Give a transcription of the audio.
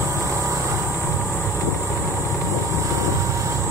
(no speech)